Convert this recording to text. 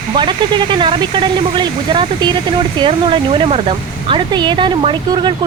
വടക്ക് കിഴക്കൻ അറബിക്കടലിന് മുകളിൽ ഗുജറാത്ത് തീരത്തിനോട് ചേർന്നുള്ള ന്യൂനമർദ്ദം അടുത്ത ഏതാനും മണിക്കൂറുകൾക്കുള്ളിൽ.